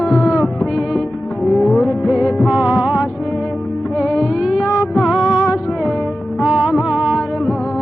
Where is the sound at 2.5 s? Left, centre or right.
Centre.